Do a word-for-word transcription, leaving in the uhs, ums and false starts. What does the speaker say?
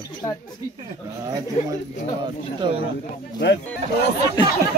Right.